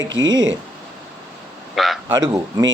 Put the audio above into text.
అడుగు మీ.